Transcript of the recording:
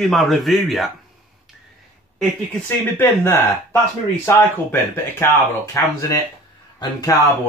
My review yet. If you can see my bin there, that's my recycle bin, a bit of cardboard or cans in it and cardboard.